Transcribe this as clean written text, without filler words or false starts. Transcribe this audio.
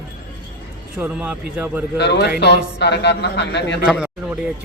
Shawarma, pizza, burger, सर्व stall Chinese धारकांना सांगण्यात येत आहे. वडे.